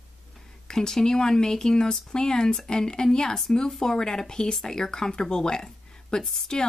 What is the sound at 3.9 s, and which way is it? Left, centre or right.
Speech, left.